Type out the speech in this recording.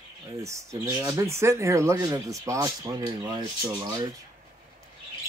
I mean, I've been sitting here looking at this box wondering why it's so large.